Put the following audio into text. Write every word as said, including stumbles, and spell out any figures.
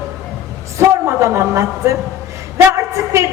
Sormadan anlattı. Ve artık bir